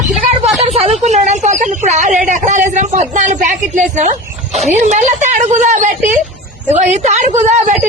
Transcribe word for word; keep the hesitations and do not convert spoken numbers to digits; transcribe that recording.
పిల్లగాడు పోతాడు చదువుకున్నాడు అనుకోక ఇప్పుడు ఆరు ఏడు ఎకరాలు వేసినాం, పద్నాలుగు ప్యాకెట్లు వేసినాం. నేను మెల్ల తాడు కుదా పెట్టి, ఇగో ఈ తాడు కుదా పెట్టి.